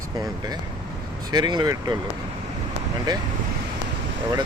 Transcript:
ఉంటే షేరింగ్లు పెట్టేటోళ్ళు. అంటే ఎవడైతే.